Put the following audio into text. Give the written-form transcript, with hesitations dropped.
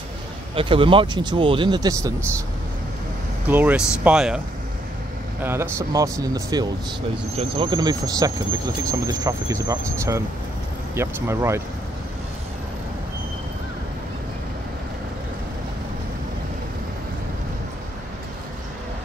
Okay, we're marching toward, in the distance, glorious spire. That's St Martin in the Fields, ladies and gents. I'm not going to move for a second because I think some of this traffic is about to turn, yep, to my right.